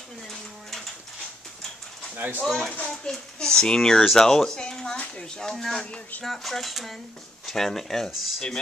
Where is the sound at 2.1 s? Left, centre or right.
Right.